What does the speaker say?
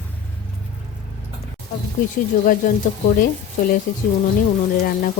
সব কিছু জোগাড় যন্ত্র করে চলে এসেছি উনুনে। উনুনে রান্না।